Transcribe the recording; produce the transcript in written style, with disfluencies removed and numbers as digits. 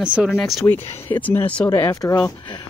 Minnesota next week. It's Minnesota after all.